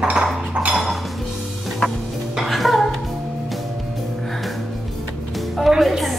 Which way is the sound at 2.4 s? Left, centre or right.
Centre.